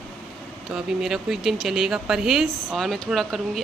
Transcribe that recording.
तो अभी मेरा कुछ दिन चलेगा परहेज़ और मैं थोड़ा करूँगी।